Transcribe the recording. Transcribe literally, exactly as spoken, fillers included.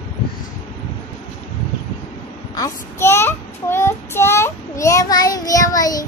আজকে হচ্ছে বিয়ে বাড়ি, বিয়ে বাড়ি।